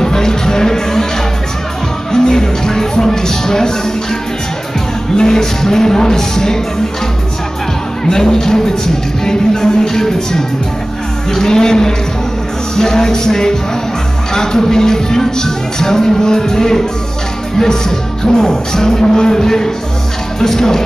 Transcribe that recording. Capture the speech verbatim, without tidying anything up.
Vacay. You need a break from your stress. Legs spread on the sink. Let me give it to you, baby, let me give it to you. Your man ain't, your ex ain't. I could be your future. Tell me what it is. Listen, come on, tell me what it is. Let's go.